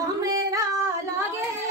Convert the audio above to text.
मेरा लागे।